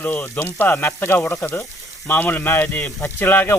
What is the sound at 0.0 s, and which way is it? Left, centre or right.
Speech, left.